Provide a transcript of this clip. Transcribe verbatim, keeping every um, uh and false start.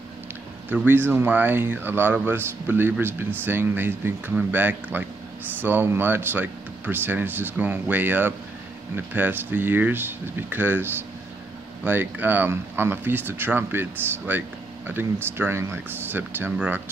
The reason why a lot of us believers been saying that he's been coming back like so much, like the percentage is going way up in the past few years, is because like um, on the Feast of Trumpets, like I think it's during like September, October.